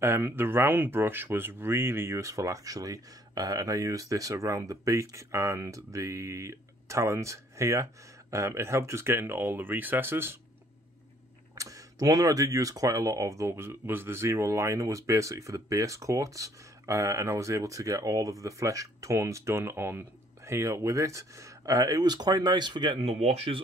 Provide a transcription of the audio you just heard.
The round brush was really useful actually, and I used this around the beak and the talons here. It helped just get into all the recesses. The one that I did use quite a lot of though was the Zeroliner, was basically for the base coats, and I was able to get all of the flesh tones done on here with it. It was quite nice for getting the washes.